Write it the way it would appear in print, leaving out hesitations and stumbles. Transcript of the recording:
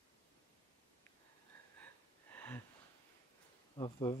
Of the